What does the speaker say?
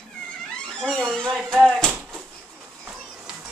I'll be right back.